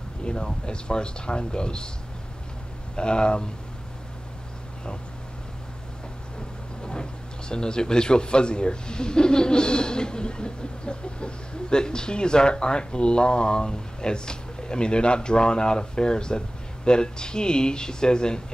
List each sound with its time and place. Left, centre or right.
0.2 s speech: left
3.0 s speech: left
6.8 s speech: left